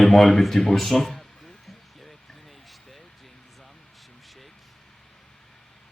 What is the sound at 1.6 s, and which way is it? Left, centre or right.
Basketball bounce, centre.